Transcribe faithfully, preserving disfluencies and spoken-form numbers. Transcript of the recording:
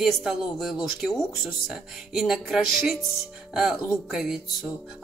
Две столовые ложки уксуса и накрошить э, луковицу.